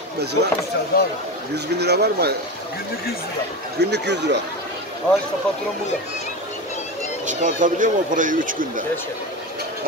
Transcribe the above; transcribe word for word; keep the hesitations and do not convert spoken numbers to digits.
Mesela Çok yükseldi abi. yüz bin lira var mı? Günlük yüz lira. Günlük yüz lira. Ha işte patron burada. Çıkartabiliyor mu o parayı üç günde? Keşke.